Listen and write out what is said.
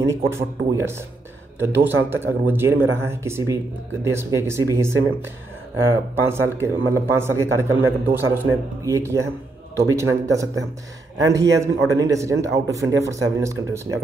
Any court for 2 years। तो 2 साल तक अगर वो जेल में रहा है किसी भी देश के किसी भी हिस्से में, 5 साल के, मतलब 5 साल के कार्यकाल में अगर 2 साल उसने ये किया है तो भी छीना जा सकता है। And he has been ordinary resident out of India for 7 years continuously।